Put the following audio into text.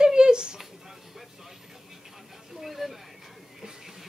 There he is. Moelyn.